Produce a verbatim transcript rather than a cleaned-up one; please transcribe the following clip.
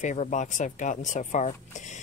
Favorite box I've gotten so far.